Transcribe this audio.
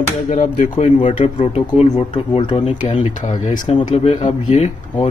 अगर आप देखो inverter protocol Voltronic can लिखा आ गया, इसका मतलब है अब ये और